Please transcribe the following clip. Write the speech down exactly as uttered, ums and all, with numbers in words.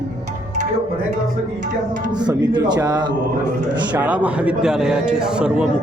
हे म्हणायचं असं की इतिहासात समितीच्या शाळा महाविद्यालयाचे सर्व.